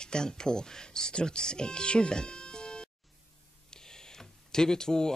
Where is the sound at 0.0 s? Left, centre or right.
Centre.